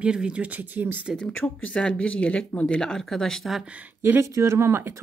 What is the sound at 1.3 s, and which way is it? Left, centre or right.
Speech, left.